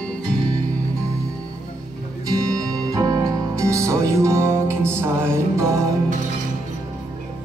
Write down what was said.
Saw you walk inside a bar.